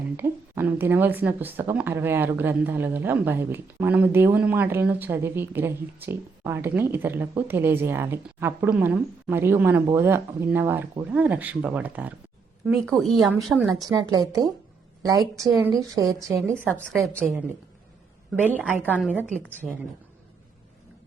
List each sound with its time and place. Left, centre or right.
0.2 s speech: centre
13.8 s speech: centre
15.5 s speech: centre
16.6 s speech: centre
18.4 s speech: centre
18.9 s speech: centre
19.5 s speech: centre